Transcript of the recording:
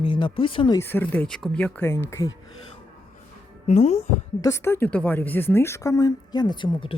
Написано і сердечко м'якенький. Ну, достатньо товарів зі знижками. Я на цьому буду.